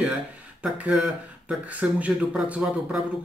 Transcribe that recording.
Tak se může dopracovat opravdu.